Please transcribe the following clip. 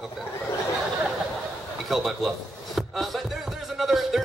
Okay. He called my bluff. But there's another.